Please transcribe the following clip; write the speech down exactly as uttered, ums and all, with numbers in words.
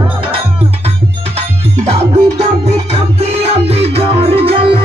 दाबी दाबी तकिया बिगाड़।